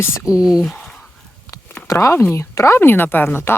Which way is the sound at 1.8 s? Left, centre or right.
Left.